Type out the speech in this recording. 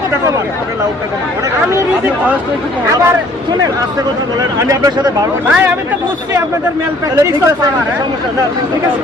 আমি রিজিক আবার শুনেন, আস্তে কথা বলেন, আমি আপনার সাথে বারবার ভাই, আমি তো বুঝছি আপনাদের মেল প্র্যাকটিস। সমস্যা না। ঠিক আছে।